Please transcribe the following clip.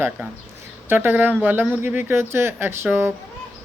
টাকা। চট্টগ্রাম ব্রয়লার মুরগি বিক্রি হচ্ছে 100।